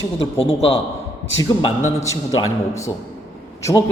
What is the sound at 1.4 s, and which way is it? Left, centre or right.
Speech, centre.